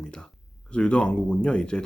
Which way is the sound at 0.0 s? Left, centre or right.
Centre.